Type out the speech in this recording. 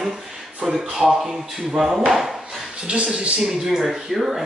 For the caulking to run along. So just as you see me doing right here, I'm